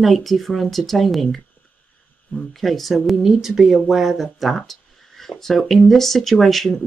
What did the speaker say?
80 for entertaining. Okay, so we need to be aware of that. So in this situation,